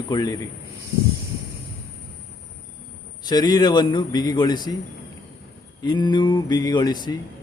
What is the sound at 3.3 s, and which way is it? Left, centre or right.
A man's voice, centre.